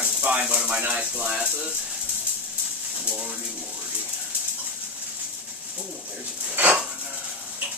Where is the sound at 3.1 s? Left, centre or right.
Right.